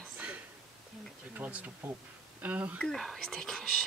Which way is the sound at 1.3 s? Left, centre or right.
Centre.